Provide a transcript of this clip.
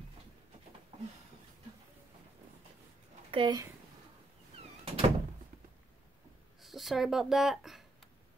Okay. So sorry about that.